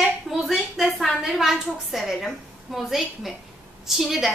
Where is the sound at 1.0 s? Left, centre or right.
Centre.